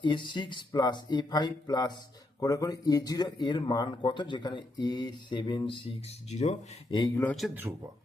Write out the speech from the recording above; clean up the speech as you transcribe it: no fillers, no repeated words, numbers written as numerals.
A6 plus A5 plus করে করে A0 এর মান কত, যেখানে A7 6 0 এইগুলো হচ্ছে ধ্রুবক।